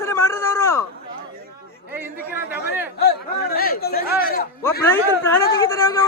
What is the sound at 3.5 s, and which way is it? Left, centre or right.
Speech, left.